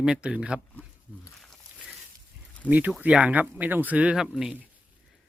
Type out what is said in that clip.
ไม่ตื่นครับ มีทุกอย่างครับ ไม่ต้องซื้อครับนี่